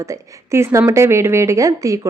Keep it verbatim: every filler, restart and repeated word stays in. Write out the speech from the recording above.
తీసినమ్మటే వేడివేడిగా తీయకూడదు.